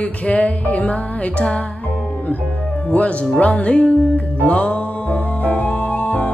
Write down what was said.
You came, my time was running low.